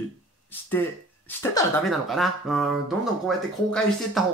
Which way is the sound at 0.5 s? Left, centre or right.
Centre.